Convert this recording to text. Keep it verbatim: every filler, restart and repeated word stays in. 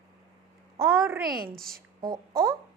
Orange. O O.